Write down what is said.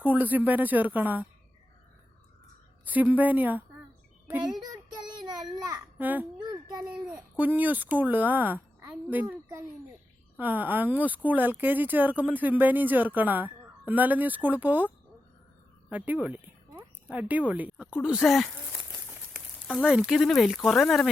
സ്കൂളിൽ സിംബേനെ ചേർക്കണ? സിംബേനിയാ? കുഞ്ഞു സ്കൂളിൽ. ആ ആ അങ്ങ് സ്കൂൾ LKG ചേർക്കുമ്പം സിംബേനിയും ചേർക്കണ? എന്നാലും നീ സ്കൂളിൽ പോവും. അടിപൊളി അടിപൊളി. കുടൂസേ, അല്ല, എനിക്കിതിന് കുറേ നേരം.